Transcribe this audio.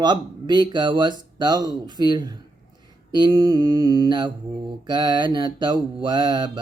রাব্বিকা ওয়াস্তাগফির ইন্নাহু কানা তাওয়াবা।